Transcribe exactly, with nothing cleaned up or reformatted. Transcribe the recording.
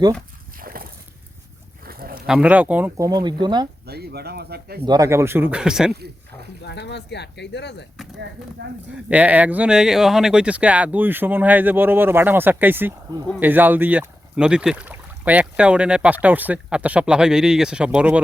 আপনারাও কোন কম অভিজ্ঞ না, ধরা কেবল শুরু করছেন। একজন ওখানে কইতেছে দুইশো মনে হয় যে বড় বড় বাটা মাছ আটকাইছি এই জাল দিয়ে নদীতে, কয় একটা ওড়ে নাই, পাঁচটা উঠছে, আর তা সব লাফাই বেরিয়ে গেছে, সব বড় বড়।